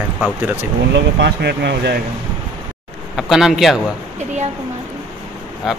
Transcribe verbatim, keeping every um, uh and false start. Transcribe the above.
पावती रसीद। उन लोगों को पाँच मिनट में हो जाएगा। आपका नाम क्या हुआ? रिया कुमारी। आप।